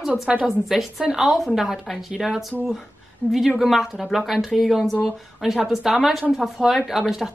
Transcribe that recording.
So 2016 auf und da hat eigentlich jeder dazu ein Video gemacht oder Blog-Einträge und so. Und ich habe das damals schon verfolgt, aber ich dachte